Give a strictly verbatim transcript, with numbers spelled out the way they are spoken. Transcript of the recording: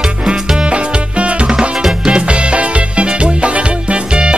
Uy, uy.